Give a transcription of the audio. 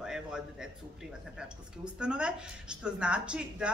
Vode decu u privatne predškolske ustanove, što znači da